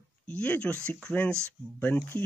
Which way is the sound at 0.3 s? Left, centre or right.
Centre.